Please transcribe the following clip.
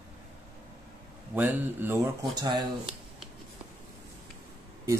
Well, lower quartile is